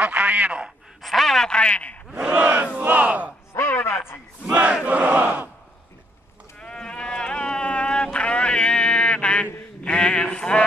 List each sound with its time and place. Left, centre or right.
0.0 s a man's voice: right
1.0 s speech: centre; by 2.0 s left
2.3 s crowd: right
3.8 s speech: left
4.5 s crowd: right
6.6 s sheep: centre